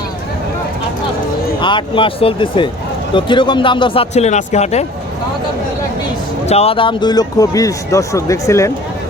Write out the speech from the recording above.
8 মাস চলতেছে। তো কীরকম দাম দর চাচ্ছিলেন আজকে হাটে? চাওয়া দাম 2,20,000। দর্শক দেখছিলেন।